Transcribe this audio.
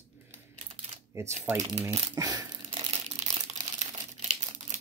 It's fighting me.